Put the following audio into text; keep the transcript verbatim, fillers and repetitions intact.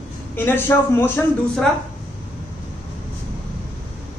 Inertia of motion, दूसरा।